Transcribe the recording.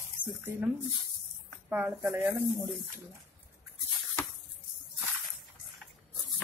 சுற்றிலும் வாழைத்தழையால் மூடி விட்டுடலாம்.